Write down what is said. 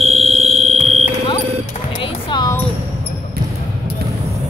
好，起數。